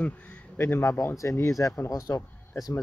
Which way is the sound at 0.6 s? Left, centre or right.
Left.